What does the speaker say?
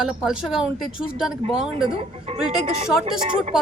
చాలా పల్చగా ఉంటే చూడడానికి బాగుండదు. We'll take the shortest route.